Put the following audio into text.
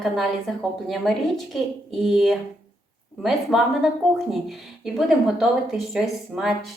Каналі Захоплення Марічки, і ми з вами на кухні і будемо готувати щось смачне.